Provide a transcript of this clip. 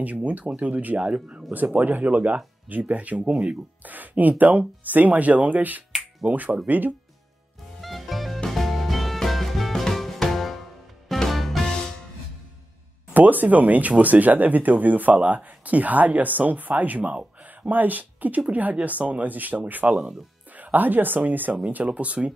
De muito conteúdo diário, você pode radiologar de pertinho comigo. Então, sem mais delongas, vamos para o vídeo? Possivelmente você já deve ter ouvido falar que radiação faz mal. Mas que tipo de radiação nós estamos falando? A radiação inicialmente ela possui